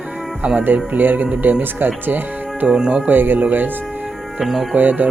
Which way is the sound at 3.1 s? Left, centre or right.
Right.